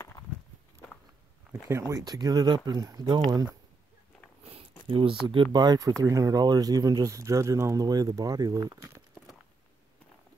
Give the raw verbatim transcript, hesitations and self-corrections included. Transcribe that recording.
I can't wait to get it up and going. It was a good buy for three hundred dollars, even just judging on the way the body looks.